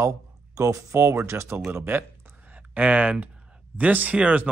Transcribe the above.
Go forward just a little bit. And this here is